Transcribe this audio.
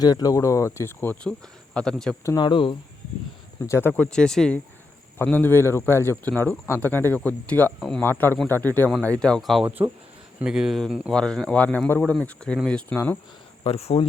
రేట్లో కూడా తీసుకోవచ్చు. అతను చెప్తున్నాడు జతకు వచ్చేసి 19,000 రూపాయలు చెప్తున్నాడు. అంతకంటే ఇక కొద్దిగా మాట్లాడుకుంటే అటు ఇటు ఏమన్నా అయితే కావచ్చు. మీకు వారి నెంబర్ కూడా మీకు స్క్రీన్ మీద ఇస్తున్నాను. వారి ఫోన్.